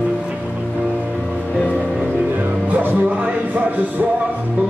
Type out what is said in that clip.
Doch nur ein falsches Wort.